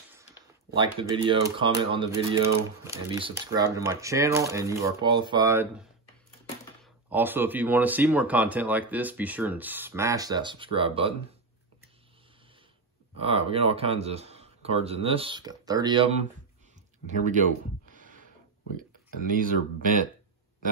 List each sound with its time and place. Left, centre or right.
0.1 s speech: centre
13.2 s speech: centre
17.9 s a sound: centre
19.2 s speech: right